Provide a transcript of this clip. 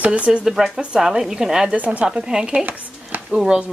So this is the breakfast salad. You can add this on top of pancakes. Ooh, rosemary.